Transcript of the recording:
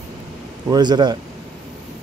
Where is it at?